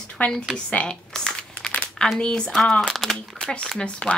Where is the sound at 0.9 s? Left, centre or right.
Centre.